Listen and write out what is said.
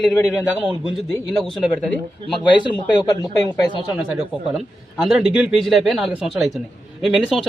27, 28 దాకా మమ్మల్ని గుంజుద్ది, ఇన్న కూర్చుండ పెడుతుంది. మాకు వయసులు 31, 30, 35 సంవత్సరాలు ఉన్నాయి సార్ ఒక్కొక్కరం. అందరం డిగ్రీలు పీజీలు అయిపోయి 4 సంవత్సరాలు అవుతున్నాయి. మేము ఎన్ని సంవత్సరాలు?